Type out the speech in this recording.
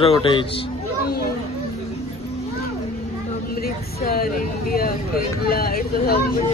ଗୋଟେ ହେଇଛି। ଅମୃତସର, ଇଣ୍ଡିଆ, କେରଲା, ଏଠି ତ ସବୁ।